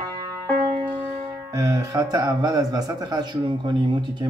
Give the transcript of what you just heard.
خط اول از وسط خط شروع می‌کنیم، اون تیکه.